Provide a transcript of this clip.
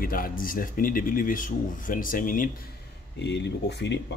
Gentan a 19 minit, depi li rive sou 25 minit, e li poko fini.